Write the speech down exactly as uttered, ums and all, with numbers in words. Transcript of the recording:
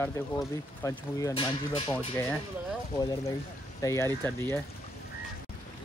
यार देखो अभी पंचमुखी हनुमान जी में पहुंच गए हैं और उधर भाई तैयारी चल रही है।